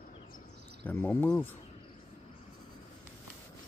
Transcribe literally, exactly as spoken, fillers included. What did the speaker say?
Then we'll move.